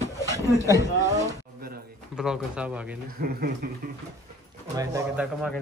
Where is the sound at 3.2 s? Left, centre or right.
Right.